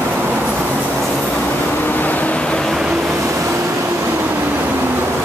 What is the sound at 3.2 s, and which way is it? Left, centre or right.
Vehicle, right.